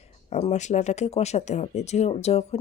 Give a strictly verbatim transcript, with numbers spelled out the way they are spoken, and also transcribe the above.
মশলাটাকে কষাতে হবে। যখন।